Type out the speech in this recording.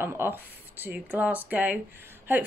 I'm off to Glasgow. Hopefully.